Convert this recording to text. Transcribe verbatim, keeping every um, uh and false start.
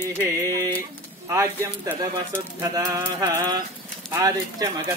ఆద్యం తదవసుద్ధదాః ఆదిత్యమగ.